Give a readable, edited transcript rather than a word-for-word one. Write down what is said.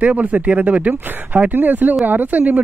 ഇതേപോലെ സെറ്റ് ചെയ്യാനായിട്ട് പറ്റും. ഹൈറ്റിന്റെ കേസിൽ ഒരു അര സെന്റിമീറ്റർ.